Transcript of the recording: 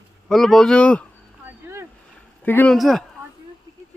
Hello भाउजू। हजुर। ठिकै हुनुहुन्छ? हजुर, ठिकै।